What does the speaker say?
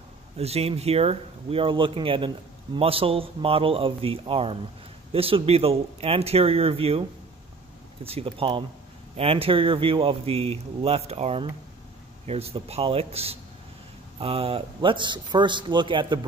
Azeem here. We are looking at a muscle model of the arm. This would be the anterior view. You can see the palm. Anterior view of the left arm. Here's the pollex. Let's first look at the